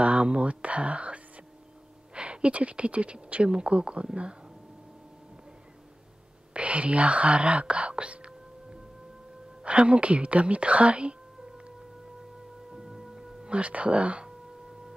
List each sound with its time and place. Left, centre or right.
0.0 s whispering: right
2.1 s speech: right
6.5 s speech: right
12.7 s a sound: centre
13.5 s speech: right